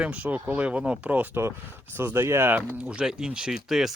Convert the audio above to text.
Що коли воно просто создає вже інший тиск.